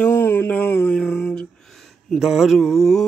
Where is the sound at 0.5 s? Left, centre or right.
Left.